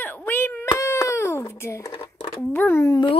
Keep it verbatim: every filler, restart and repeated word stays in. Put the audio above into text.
We moved! We're moving.